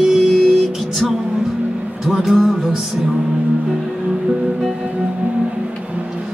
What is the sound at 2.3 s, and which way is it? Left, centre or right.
Music, centre.